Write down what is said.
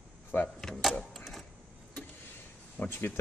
Flapper comes up. Once you get